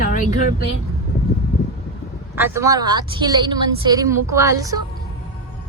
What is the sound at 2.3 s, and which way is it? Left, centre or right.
A woman's voice, centre.